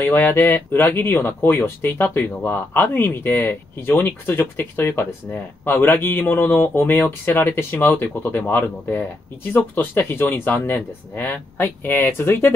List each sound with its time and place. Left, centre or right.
0.0 s speech: left